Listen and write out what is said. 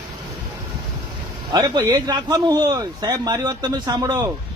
અરે પણ એ જ રાખવાનું હોય સાહેબ, મારી વાત તમે સાંભળો.